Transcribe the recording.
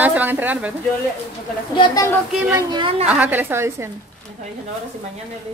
Se van a entregar, ¿verdad? Yo tengo que ir mañana. Ajá, ¿qué le estaba diciendo? Le estaba diciendo ahora si mañana.